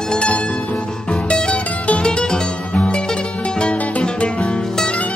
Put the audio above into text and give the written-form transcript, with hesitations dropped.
(no speech)